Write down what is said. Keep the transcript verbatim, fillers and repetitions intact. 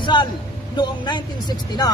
Rizal noong nineteen sixty-nine.